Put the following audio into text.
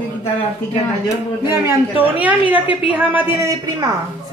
Mira mi Antonia, mira qué pijama tiene de prima.